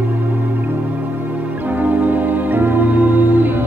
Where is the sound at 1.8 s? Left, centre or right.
Right.